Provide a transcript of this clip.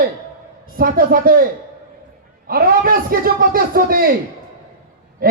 সাথে সাথে আরো বেশ কিছু প্রতিশ্রুতি।